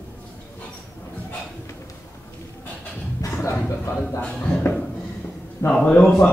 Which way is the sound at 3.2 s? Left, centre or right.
Left.